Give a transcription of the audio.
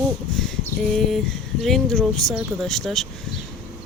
Bu Raindrops arkadaşlar.